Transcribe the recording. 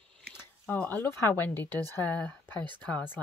Oh, I love how Wendy does her postcards.